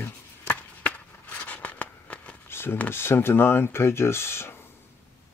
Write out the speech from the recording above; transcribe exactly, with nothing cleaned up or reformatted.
So there's seventy-nine pages.